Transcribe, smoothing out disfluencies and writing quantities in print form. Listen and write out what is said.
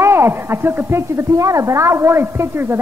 I took a picture of the piano, but I wanted pictures of